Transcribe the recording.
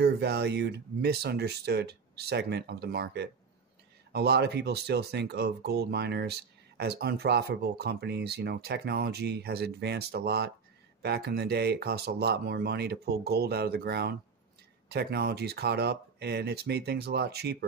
Undervalued, misunderstood segment of the market. A lot of people still think of gold miners as unprofitable companies. You know, technology has advanced a lot. Back in the day, it cost a lot more money to pull gold out of the ground. Technology's caught up and it's made things a lot cheaper.